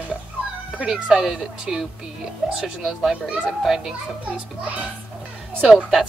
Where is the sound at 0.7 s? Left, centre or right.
Centre.